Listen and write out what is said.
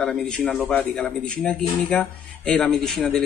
La medicina allopatica, la medicina chimica e la medicina delle